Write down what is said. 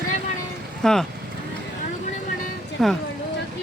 ಹಾಂ. ಹಾಂ.